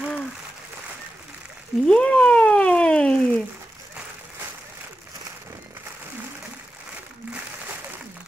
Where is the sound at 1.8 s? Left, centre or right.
Centre.